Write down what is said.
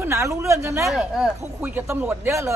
หนารู้เรื่องกันนะ เขาคุยกับตำรวจเยอะเลย